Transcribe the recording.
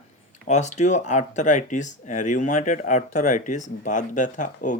Osteo arthritis, rheumatoid arthritis, Baat ব্যথা ও